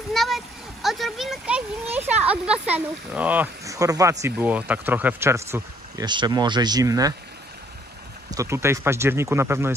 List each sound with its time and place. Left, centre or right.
0.1 s a child's voice: centre
8.3 s a child's voice: centre